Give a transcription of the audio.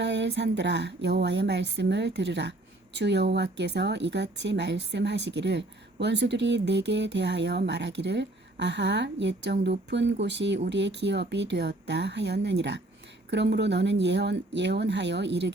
이스라엘 산들아, 여호와의 말씀을 들으라. 주 여호와께서 이같이 말씀하시기를 원수들이 내게 대하여 말하기를 아하, 옛적 높은 곳이 우리의 기업이 되었다 하였느니라. 그러므로 너는 예언하여 이르기를.